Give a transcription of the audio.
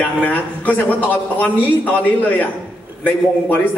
ยังนะ ก็แสดงว่าตอนนี้เลยอ่ะในวงบอดี้